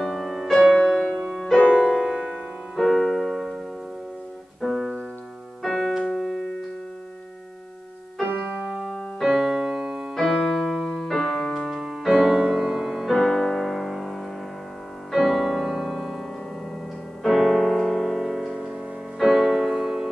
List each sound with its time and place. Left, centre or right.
0.0 s music: centre
1.9 s music: centre
2.2 s piano: centre
4.6 s piano: centre
5.6 s keyboard: centre
8.2 s piano: right
8.6 s keyboard: centre
9.2 s keyboard: centre
11.6 s music: centre
13.2 s music: centre